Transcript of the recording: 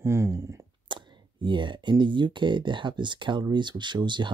Yeah, in the UK they have this calories which shows you how